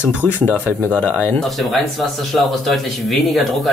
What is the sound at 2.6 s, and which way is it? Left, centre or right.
Speech, centre.